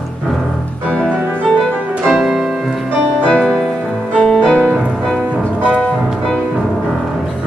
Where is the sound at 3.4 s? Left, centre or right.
Centre.